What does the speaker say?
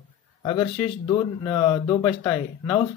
अगर शेष दो दो बचता है, now.